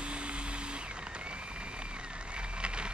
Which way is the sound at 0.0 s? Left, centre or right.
Right.